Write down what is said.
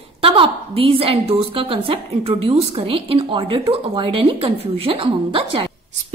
तब आप these and those का concept introduce करें in order to avoid any confusion among the child.